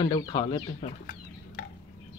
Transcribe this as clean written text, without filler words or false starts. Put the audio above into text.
अंडे उठा लेते हैं।